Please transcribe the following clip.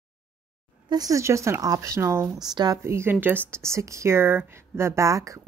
This is just an optional step. You can just secure the back.